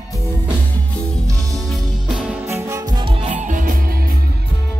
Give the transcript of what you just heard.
(no speech)